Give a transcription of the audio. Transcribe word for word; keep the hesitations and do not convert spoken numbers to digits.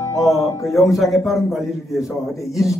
어, 그 영상의 빠른 관리를 위해서 일.